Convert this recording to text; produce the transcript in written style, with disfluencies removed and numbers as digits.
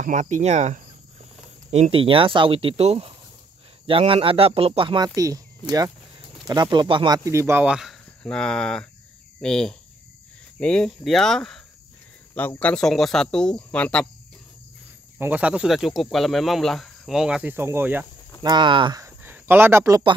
Matinya. Intinya sawit itu jangan ada pelepah mati ya. Karena pelepah mati di bawah. Nah, nih dia lakukan songgo satu, mantap. Songgo satu sudah cukup kalau memang mau ngasih songgo ya. Nah, kalau ada pelepah